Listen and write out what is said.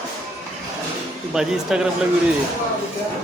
माझी इंस्टाग्रामला व्हिडिओ आहे.